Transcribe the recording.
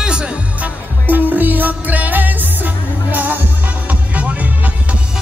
Dice, un río crecerá.